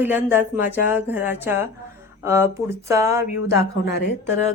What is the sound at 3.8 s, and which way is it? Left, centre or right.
Speech, left.